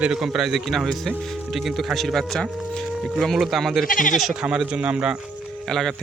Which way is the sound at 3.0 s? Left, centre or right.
Centre.